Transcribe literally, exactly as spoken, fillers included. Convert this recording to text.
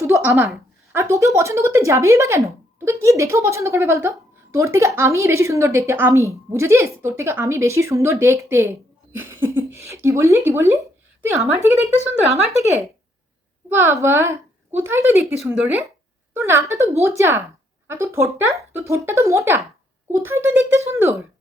শুধু আমার। আর তোকেও পছন্দ করতে যাবেই বা কেন? তোকে কি দেখেও পছন্দ করবে বলতো? তোর থেকে আমি বেশি সুন্দর দেখতে, আমি, বুঝেছিস? তোর থেকে আমি বেশি সুন্দর দেখতে। কি বললি, কি বললি? তুই আমার থেকে দেখতে সুন্দর? আমার থেকে? বাবা, কোথায় তুই দেখতে সুন্দর রে? তোর নাকটা তো বোচা, আর তোর ঠোঁটটা, তোর ঠোঁটটা তো মোটা, কোথায় তুই দেখতে সুন্দর?